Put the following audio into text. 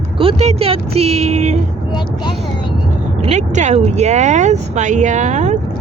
কোথায় যাচ্ছি? Lake Tahoe, yes Faiyaz.